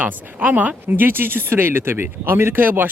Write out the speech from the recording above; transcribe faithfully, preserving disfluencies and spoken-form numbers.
Ama geçici süreyle tabii. Amerika'ya baş.